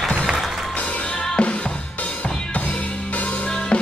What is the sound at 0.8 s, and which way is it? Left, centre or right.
Music, left.